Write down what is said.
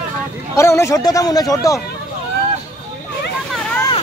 अरे उन्हें छोड़ दो, तुम उन्हें छोड़ दो।